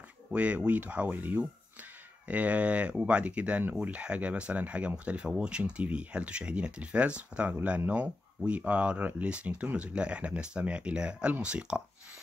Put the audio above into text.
و we تحول إلى you. وبعد كده نقول حاجة مثلا، حاجة مختلفة، watching TV، هل تشاهدين التلفاز؟ فطبعا تقول لها no، we are listening to music، لا، إحنا بنستمع إلى الموسيقى.